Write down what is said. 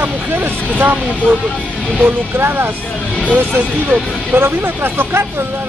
Mujeres que estaban involucradas en ese sentido, pero vino a trastocar.